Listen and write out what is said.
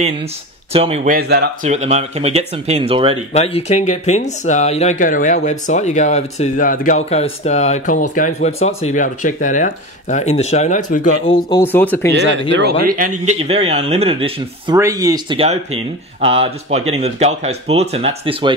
Pins. Tell me, where's that up to at the moment? Can we get some pins already? Mate, you can get pins. You don't go to our website. You go over to the Gold Coast Commonwealth Games website, so you'll be able to check that out in the show notes. We've got all sorts of pins over here. They're all here. And you can get your very own limited edition 3 years to go pin just by getting the Gold Coast Bulletin. That's this week.